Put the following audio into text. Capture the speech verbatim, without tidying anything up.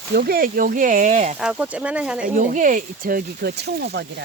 요게 요게 아, 그 쬐만한 하나 있네. 요게 저기 그 청호박이라.